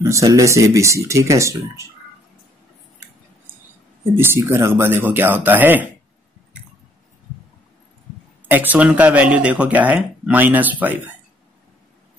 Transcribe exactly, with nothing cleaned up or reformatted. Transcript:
मुसल्लस A B C, ठीक है student. A B C का रकबा देखो क्या होता है, एक्स वन का वैल्यू देखो क्या है, माइनस फाइव है।